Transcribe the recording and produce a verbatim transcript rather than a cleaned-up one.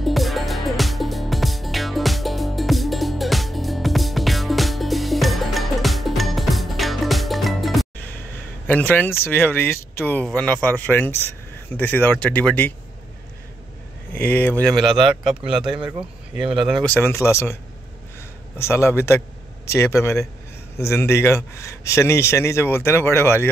And friends, we have reached to one of our friends. This is our Chaddi Buddy. ये मुझे मिला था, कब मिला था ये मेरे को? ये मिला था मेरे को सेवन्थ क्लास में। साला अभी तक चेप है मेरे ज़िंदगी का। शनि शनि जो बोलते हैं ना, बड़े वाली।